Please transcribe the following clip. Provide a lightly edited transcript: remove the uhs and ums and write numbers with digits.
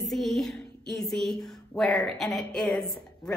Easy, easy wear, and it is